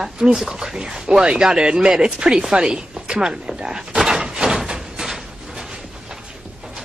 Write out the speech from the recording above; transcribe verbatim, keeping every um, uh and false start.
Musical career. Well, you gotta admit, it's pretty funny. Come on, Amanda.